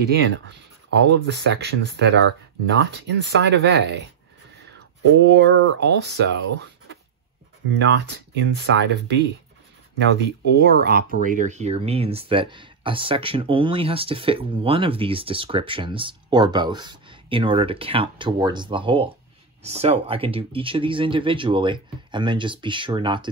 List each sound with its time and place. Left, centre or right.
0.2 s speech: right
5.0 s speech: right
8.1 s speech: right
10.1 s speech: right; by 23.3 s centre